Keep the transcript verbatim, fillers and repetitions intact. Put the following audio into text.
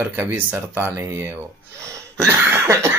कभी सरता नहीं है वो।